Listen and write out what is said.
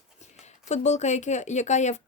Футболка, яка є в